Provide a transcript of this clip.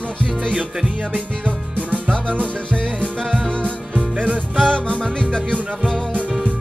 Conociste yo tenía 22, tú rondabas los 60, pero estaba más linda que una flor.